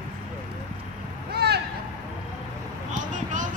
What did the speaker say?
Aldık.